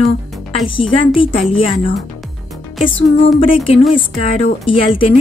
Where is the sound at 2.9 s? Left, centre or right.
Left.